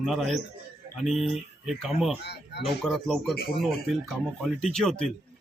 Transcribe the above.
होणार आहेत आणि हे कामं लवकरात लवकर पूर्ण होतील, कामं क्वालिटीची होतील.